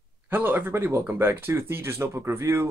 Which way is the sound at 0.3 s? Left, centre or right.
Right.